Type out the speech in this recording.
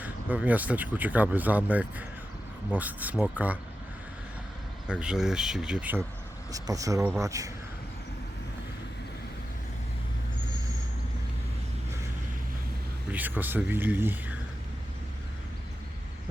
No, w miasteczku ciekawy zamek, most Smoka. Także jest się gdzie przespacerować. Blisko Sewilli.